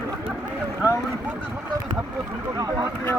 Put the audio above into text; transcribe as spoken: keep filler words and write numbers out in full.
자, 우리 보트 손잡이 잡고 들고 이동할게요.